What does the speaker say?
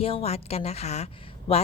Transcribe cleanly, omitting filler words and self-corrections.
ที่ยววัดกันนะคะ วัด